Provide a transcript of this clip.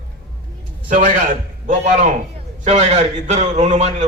శివయ్య గారు, గోపాలం శివయ్య గారికి ఇద్దరు 2 మంది.